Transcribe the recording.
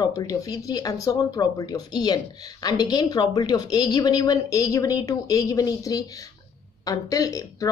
Probability of E3 and so on, probability of En, and again probability of A given E1, A given E2, A given E3 until